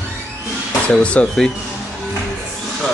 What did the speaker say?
Say what's up, Fee.